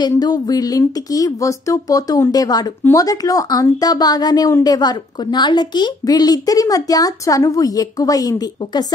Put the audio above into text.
చందు వీళ్ళింటికి వస్తూ పోతూ ఉండేవాడు. మొదట్లో అంతా బాగానే ఉండేవారు. కొన్నాళ్లకి వీళ్ళిద్దరి మధ్య చనువు ఎక్కువయింది.